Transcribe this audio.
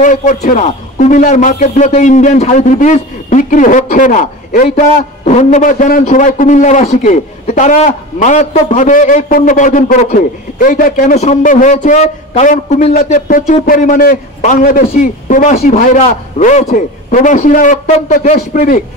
করছে না। কুমিল্লার মার্কেটগুলোতে ইন্ডিয়ান শাড়ি থ্রি পিস বিক্রি হচ্ছে না। এইটা ধন্যবাদ জানান সবাই কুমিল্লাবাসীকে যে তারা মারাত্মকভাবে এই পণ্য বর্জন করেছে। এইটা কেন সম্ভব হয়েছে? কারণ কুমিল্লাতে প্রচুর পরিমাণে বাংলাদেশি প্রবাসী ভাইরা রয়েছে। প্রবাসীরা অত্যন্ত দেশপ্রেমিক।